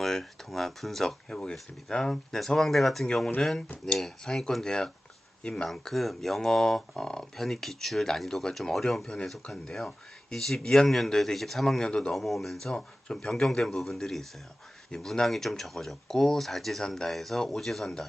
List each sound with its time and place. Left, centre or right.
0.0 s speech: centre
1.3 s speech: centre
5.6 s speech: centre
11.9 s speech: centre
12.1 s speech: centre
12.7 s speech: centre